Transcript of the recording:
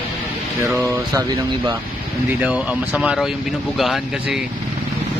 Pero sabi ng iba, hindi daw, masama raw yung binubugahan kasi.